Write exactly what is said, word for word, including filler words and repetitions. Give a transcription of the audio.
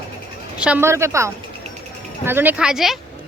शंभर रुपये पाव. अजून एक खाजे.